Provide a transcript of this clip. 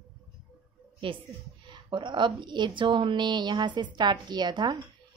ऐसे। और अब ये जो हमने यहाँ से स्टार्ट किया था।